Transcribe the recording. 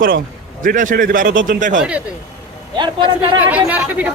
করো, যেটা সেটাই দিবে, আরো 10 জন দেখাও। এরপরে যারা।